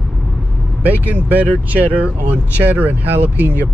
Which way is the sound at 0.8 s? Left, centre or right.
Right.